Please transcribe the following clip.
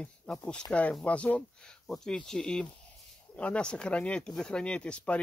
Опускаем в вазон. Вот видите, и она сохраняет, предохраняет испарение.